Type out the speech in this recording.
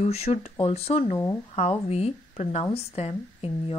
You should also know how we pronounce them in your